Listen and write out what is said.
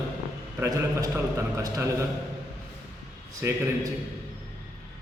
ప్రజల కష్టాలు తన కష్టాలుగా స్వీకరించి.